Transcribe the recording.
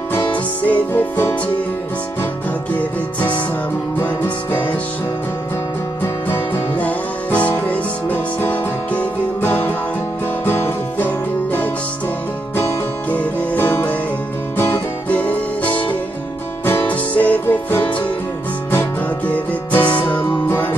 to save me from tears, I'll give it to someone special. Last Christmas, I gave you my heart, but the very next day, you gave it away. This year, to save me from tears, I'll give it to someone.